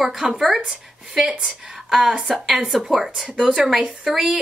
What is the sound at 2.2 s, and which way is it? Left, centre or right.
Speech, centre.